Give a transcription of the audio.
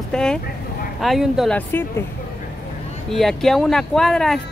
Ustedes, hay un Dollarcity. Y aquí a una cuadra.